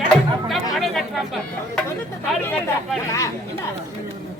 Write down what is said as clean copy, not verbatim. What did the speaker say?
பணம் கட்டுறான் பாரு. ஆறு கட்டுறான் பாரு. என்ன?